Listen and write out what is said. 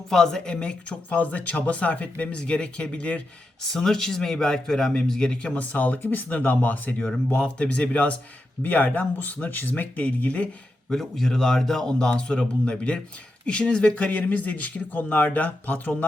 Fazla emek, çok fazla çaba sarf etmemiz gerekebilir. Sınır çizmeyi belki öğrenmemiz gerekiyor ama sağlıklı bir sınırdan bahsediyorum. Bu hafta bize biraz bir yerden bu sınır çizmekle ilgili böyle uyarılarda ondan sonra bulunabilir. İşiniz ve kariyerimizle ilişkili konularda patronlar